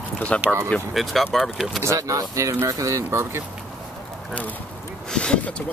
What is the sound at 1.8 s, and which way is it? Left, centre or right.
Speech, right.